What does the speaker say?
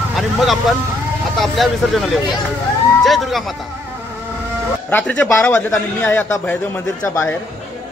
आणि मग आपण आता आपल्या विसर्जनाला येऊया. जय दुर्गा माता. रात्रीचे 12 वाजलेत आणि मी आहे आता भैरव मंदिरच्या बाहेर.